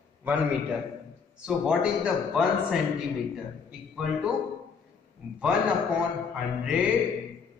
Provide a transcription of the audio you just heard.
1 meter. So what is the 1 centimeter equal to 1 upon 100.